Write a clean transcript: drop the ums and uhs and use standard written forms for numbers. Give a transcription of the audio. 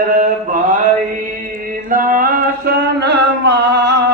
ભાઈના સન્માન.